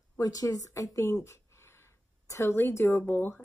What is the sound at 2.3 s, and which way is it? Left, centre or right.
Speech, left.